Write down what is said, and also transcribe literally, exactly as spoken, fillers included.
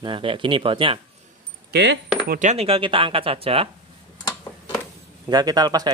Nah, kayak gini bautnya. Oke, kemudian tinggal kita angkat saja. Tinggal kita lepas kayak